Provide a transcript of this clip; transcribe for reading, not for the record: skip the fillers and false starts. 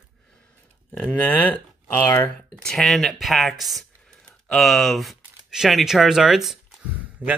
And that are 10 packs of Shiny Charizards. We got